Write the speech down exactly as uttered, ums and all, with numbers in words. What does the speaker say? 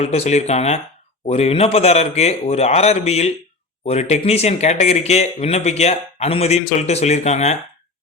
சொல்லிட்டு சொல்லியிருக்காங்க. ஒரு விண்ணப்பதாரருக்கு ஒரு ஆர்ஆர்பியில் ஒரு டெக்னீஷியன் கேட்டகரிக்கே விண்ணப்பிக்க அனுமதின்னு சொல்லிட்டு சொல்லியிருக்காங்க.